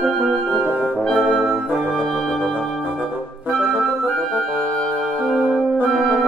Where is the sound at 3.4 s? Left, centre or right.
Right.